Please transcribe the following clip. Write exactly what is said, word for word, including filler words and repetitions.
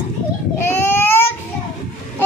एक।